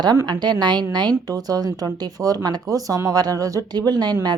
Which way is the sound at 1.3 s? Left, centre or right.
Right.